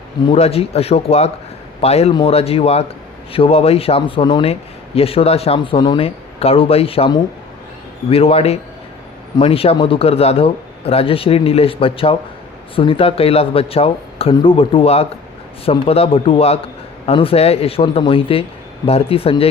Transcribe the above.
Muraji Ashok Wagh, Payal Moraji Wagh, Shobhabai Shyam Sonawane, Yashoda Shyam Sonawane, Kalubai Shamu Virwade, Manisha Madhukar Jadhav, Rajshri Nilesh Bachhav, Sunita Kailas Bachhav, Khandu Bhatu Wagh, Sampada Bhatu Wagh, Anusaya Yashwant Mohite, Bharti Sanjay.